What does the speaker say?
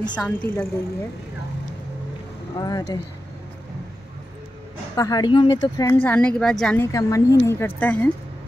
शांति लग रही है। और पहाड़ियों में तो फ्रेंड्स आने के बाद जाने का मन ही नहीं करता है।